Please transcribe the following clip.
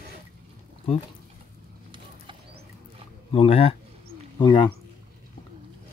ปึ๊บ ลงเลยฮะ ลงยัง